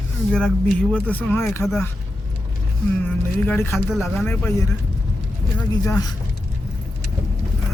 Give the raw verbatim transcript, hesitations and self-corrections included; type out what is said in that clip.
जरा बिहिवत असं हा एखादा हम्म, नवी गाडी खालतं लागा नाही पाहिजे रे जरा गिजा.